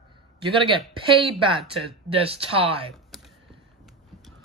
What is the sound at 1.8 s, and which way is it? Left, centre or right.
Speech, centre.